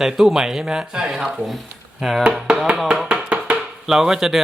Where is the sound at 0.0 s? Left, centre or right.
Centre.